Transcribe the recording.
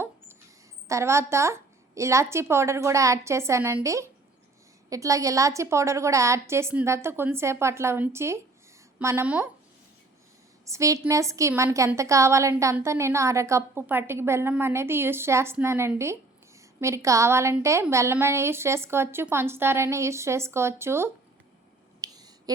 తర్వాత ఇలాచీ పౌడర్ కూడా యాడ్ చేశానండి. ఇట్లా ఇలాచీ పౌడర్ కూడా యాడ్ చేసిన తర్వాత కొంతసేపు అట్లా ఉంచి మనము స్వీట్నెస్కి మనకి ఎంత కావాలంటే అంత, నేను అరకప్పు పట్టిక బెల్లం అనేది యూస్ చేస్తున్నానండి. మీరు కావాలంటే బెల్లం అయినా యూస్ చేసుకోవచ్చు, పంచదార అయినా యూస్ చేసుకోవచ్చు.